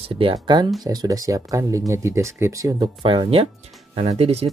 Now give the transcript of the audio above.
Sediakan, saya sudah siapkan linknya di deskripsi untuk filenya. Nah, nanti di sini